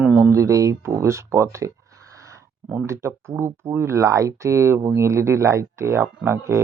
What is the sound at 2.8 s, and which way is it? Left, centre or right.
Speech, right.